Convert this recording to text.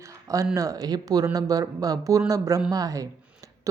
अन्न हे पूर्ण ब्रह्म आहे.